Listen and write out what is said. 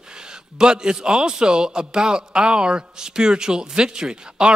But it's also about our spiritual victory, our